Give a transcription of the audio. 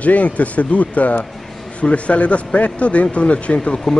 Gente seduta sulle sale d'aspetto dentro nel centro commerciale.